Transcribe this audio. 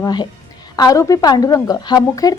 आहे. आरोपी पांडुरंग हा मुखेड.